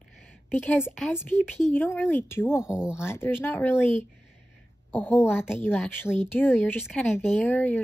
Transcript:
Because as VP, you don't really do a whole lot. There's not really a whole lot that you actually do. You're just kind of there.